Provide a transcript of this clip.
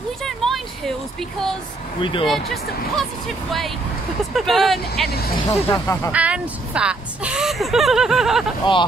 We don't mind hills because we do. They're just a positive way to burn energy. And fat. Oh.